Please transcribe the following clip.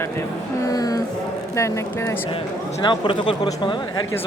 Derneği. Dernekler aşkım. Evet. Şimdi ama protokol konuşmaları var ya, herkes.